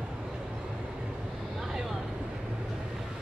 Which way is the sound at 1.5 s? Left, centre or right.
Centre.